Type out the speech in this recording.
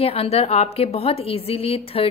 के अंदर आपके बहुत इजीली।